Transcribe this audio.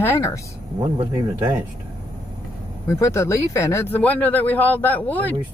Hangers. One wasn't even attached. We put the leaf in. It's a wonder that we hauled that wood.